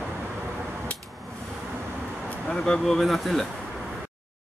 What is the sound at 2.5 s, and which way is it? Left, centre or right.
Speech, centre.